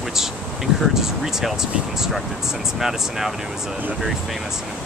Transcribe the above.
Which encourages retail to be constructed, since Madison Avenue is a very famous and